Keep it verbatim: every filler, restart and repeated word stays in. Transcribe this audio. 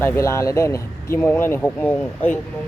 ได้เวลาเลยเด้อนี่กี่โมงแล้วนี่หกโมงเอ้ย หกโมง.